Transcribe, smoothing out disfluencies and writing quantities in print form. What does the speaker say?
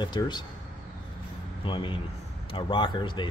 Lifters, well, I mean, rockers, they